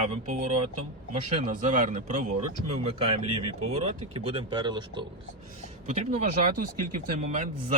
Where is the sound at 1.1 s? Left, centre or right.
Right.